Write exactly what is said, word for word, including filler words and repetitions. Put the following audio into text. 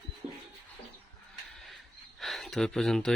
তো এই পর্যন্ত।